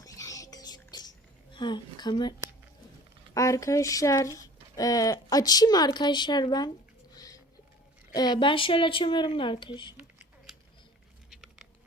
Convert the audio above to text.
Ha, kamera. Arkadaşlar, açayım arkadaşlar ben. Ben şöyle açamıyorum da arkadaşlar.